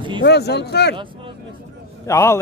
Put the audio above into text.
Залкар. Ал.